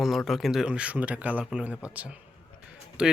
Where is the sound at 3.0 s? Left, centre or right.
Centre.